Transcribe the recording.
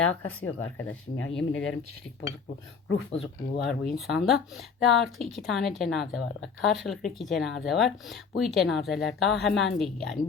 Alakası yok arkadaşım ya. Yemin ederim kişilik bozukluğu, ruh bozukluğu var bu insanda. Ve artı iki tane cenaze var. Bak, karşılıklı iki cenaze var. Bu cenazeler daha hemen değil yani.